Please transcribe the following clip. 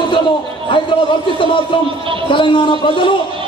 హైదరాబాద్ వర్తిస్తే మాత్రం తెలంగాణ ప్రజలు.